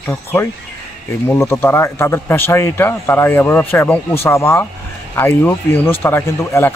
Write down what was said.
আটক হয়। এই মূলত তারা তাদের পেশাই এটা, তারা ইয়াবা ব্যবসা এবং উসামা, আইয়ুব, ইউনুস তারা কিন্তু এলাকা।